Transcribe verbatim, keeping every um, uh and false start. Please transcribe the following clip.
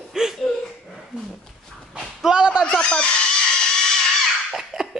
Laitetaan sapat.